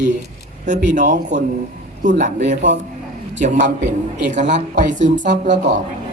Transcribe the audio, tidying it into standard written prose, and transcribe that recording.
เพื่อปี้น้องคนรุ่นหลัง โดยเฉพาะเจียงใหม่เป๋นเอกลักษณ์ไปซึมซับแล้วก็